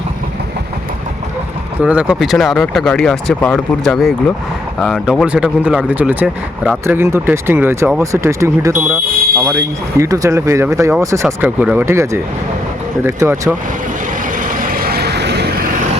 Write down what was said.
তোমরা দেখো পিছনে আরও একটা গাড়ি আসছে, পাহাড়পুর যাবে এগুলো। ডবল সেট কিন্তু লাগতে চলেছে। রাত্রে কিন্তু টেস্টিং রয়েছে, অবশ্যই টেস্টিং ভিডিও তোমরা আমার এই ইউটিউব চ্যানেলে পেয়ে যাবে, তাই অবশ্যই সাবস্ক্রাইব করে রাখো, ঠিক আছে? তো দেখতে পাচ্ছ।